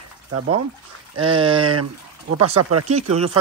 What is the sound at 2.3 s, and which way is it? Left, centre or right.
Speech, right.